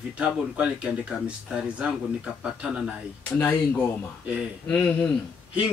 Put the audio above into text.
Vitabu nilikuwa nikiandika mistari zangu nikapatana na hii. Na hii ngoma. Hii.